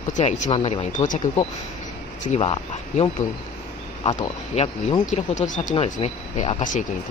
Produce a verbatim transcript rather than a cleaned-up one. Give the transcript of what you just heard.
こちらいちばん乗り場に到着後、次はよんぷんあと約よんキロほど先のですね、明石駅に。